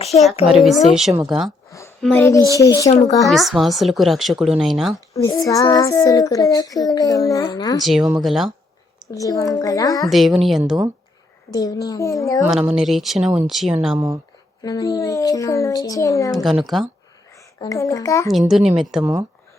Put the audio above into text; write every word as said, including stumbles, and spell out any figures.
మరి విశేషముగా మరి విశేషముగా విశ్వాసులకు రక్షకుడునైన విశ్వాసులకు రక్షకుడైన జీవము గల జీవము గల దేవుని యందు దేవుని యందు మనము నిరీక్షణ ఉంచి ఉన్నాము. మనము నిరీక్షణ ఉంచి ఉన్నాము. గనుక కనుక ఇందు నిమిత్తము.